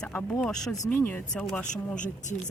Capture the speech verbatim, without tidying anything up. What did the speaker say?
Або щось змінюється у вашому житті.